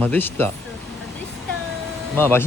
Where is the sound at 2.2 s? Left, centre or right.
Centre.